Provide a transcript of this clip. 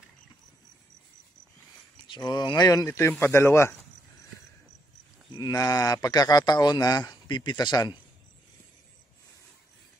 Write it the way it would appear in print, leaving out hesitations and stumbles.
So ngayon, ito yung padalawa na pagkakataon na pipitasan.